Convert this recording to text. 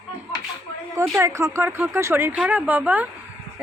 কোথায় খখর খখর, শরীর খারাপ বাবা?